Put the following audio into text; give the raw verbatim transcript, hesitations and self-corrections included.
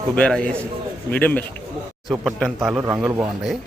Kubera A C medium best. Super ten తాలు, రంగులు బాగున్నాయి.